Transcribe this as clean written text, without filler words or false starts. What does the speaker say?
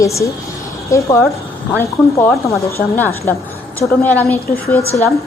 গেছি। এরপর অনেকক্ষণ পর তোমাদের সামনে আসলাম। ছোটো মেয়ের আমি একটু শুয়েছিলাম।